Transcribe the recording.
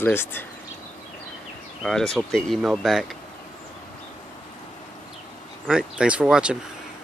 List. I just hope they email back. All right, thanks for watching.